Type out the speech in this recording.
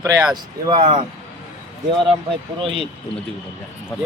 પ્રયાસ એવા દેવારામભાઈ પુરોહિત.